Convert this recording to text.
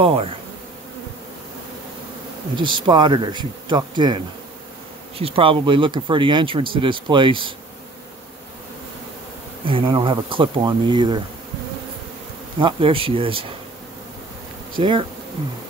Her. I just spotted her. She ducked in. She's probably looking for the entrance to this place. And I don't have a clip on me either. Oh, there she is. See her?